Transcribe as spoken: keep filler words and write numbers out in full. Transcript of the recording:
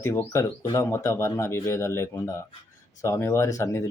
ప్రతి ఒక్కరు కుల, మత, వర్ణ విభేదాలు లేకుండా స్వామివారి సన్నిధి.